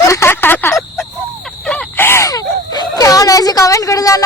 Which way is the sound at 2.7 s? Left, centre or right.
Centre.